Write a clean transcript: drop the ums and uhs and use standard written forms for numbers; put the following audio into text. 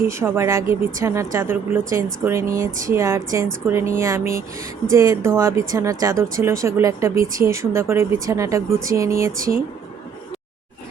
সবার আগে বিছানার চাদরগুলো চেঞ্জ করে নিয়েছি। আর চেঞ্জ করে নিয়ে আমি যে ধোয়া বিছানার চাদর ছিল সেগুলো একটা বিছিয়ে সুন্দর করে বিছানাটা গুছিয়ে নিয়েছি।